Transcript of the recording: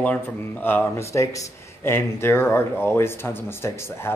Learn from our mistakes, and there are always tons of mistakes that happen.